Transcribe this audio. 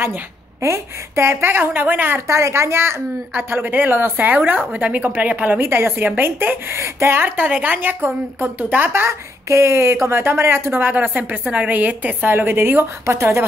Caña, ¿eh? Te pegas una buena hartada de caña, hasta lo que te den los 12 euros, también comprarías palomitas, ya serían 20. Te hartas de cañas con tu tapa, que como de todas maneras tú no vas a conocer en persona al Grey este, ¿sabes lo que te digo? Pues te lo llevas.